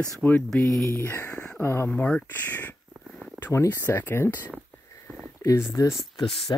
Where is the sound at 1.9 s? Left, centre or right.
Centre.